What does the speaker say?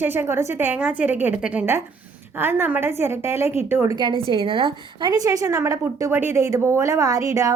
ശേഷം കുറച്ച് തേങ്ങാ ചിരകി എടുത്തിട്ടുണ്ട്. അത് നമ്മുടെ ചിരട്ടയിലേക്ക് ഇട്ട് കൊടുക്കുകയാണ് ചെയ്യുന്നത്. അതിനുശേഷം നമ്മുടെ പുട്ടുപൊടി ഇതുപോലെ വാരിയിടുക.